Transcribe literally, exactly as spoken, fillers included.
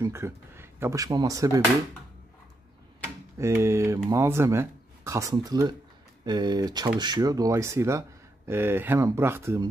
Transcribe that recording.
Çünkü yapışmama sebebi e, malzeme kasıntılı e, çalışıyor. Dolayısıyla e, hemen bıraktığımda